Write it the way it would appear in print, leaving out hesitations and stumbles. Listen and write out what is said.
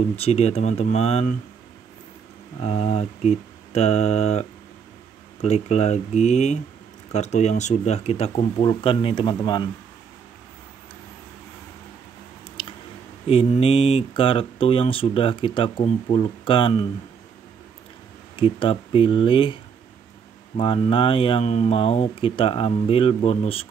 Kunci dia teman-teman. Kita klik lagi kartu yang sudah kita kumpulkan nih teman-teman. Ini kartu yang sudah kita kumpulkan. Kita pilih mana yang mau kita ambil bonus.